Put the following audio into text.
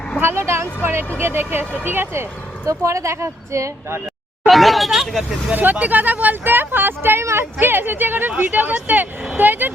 ভালো ডান্স করে, একটু গিয়ে দেখে এসো, ঠিক আছে? তো পরে দেখা হচ্ছে। সত্যি কথা বলতে ফার্স্ট টাইম আজকে এসেছি এখানে ভিডিও করতে। তো এই যে।